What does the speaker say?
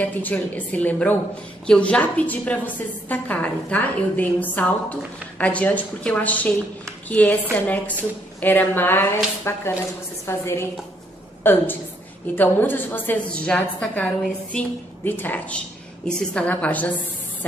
A teacher se lembrou que eu já pedi para vocês destacarem, tá? Eu dei um salto adiante porque eu achei que esse anexo era mais bacana de vocês fazerem antes. Então, muitos de vocês já destacaram esse detach. Isso está na página.